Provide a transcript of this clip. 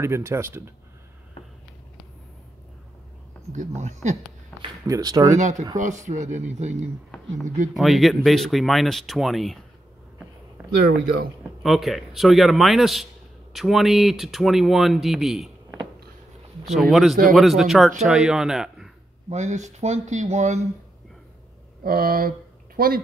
Been tested. Get my Get it started. Try not to cross thread anything in the good. Well, you're getting basically minus 20. There we go. Okay, so you got a minus 20 to 21 dB. So what does the chart tell you on that? Minus 21, 20.